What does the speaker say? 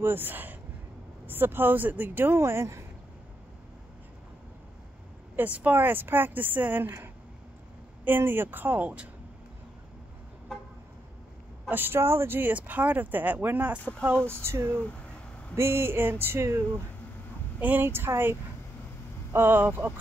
Was supposedly doing as far as practicing in the occult. Astrology is part of that. We're not supposed to be into any type of